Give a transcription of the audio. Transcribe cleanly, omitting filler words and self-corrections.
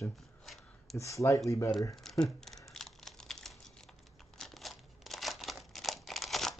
It's slightly better.